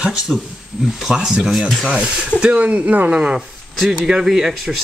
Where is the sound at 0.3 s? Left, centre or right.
Centre.